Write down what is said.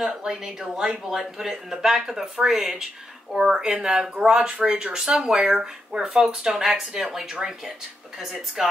Definitely need to label it and put it in the back of the fridge or in the garage fridge or somewhere where folks don't accidentally drink it, because it's got